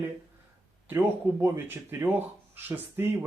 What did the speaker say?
3 кубові, 4, 6,